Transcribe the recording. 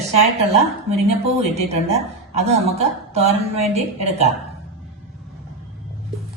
ഫ്രഷായിട്ടുള്ള മുരിങ്ങപ്പൂവ് കിട്ടിയിട്ടുണ്ട്. അത് നമുക്ക് തോരന് വേണ്ടി എടുക്കാം.